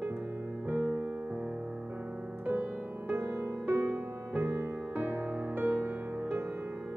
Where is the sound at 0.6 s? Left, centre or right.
Right.